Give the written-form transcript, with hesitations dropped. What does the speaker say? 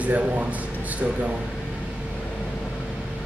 At once, it's still going.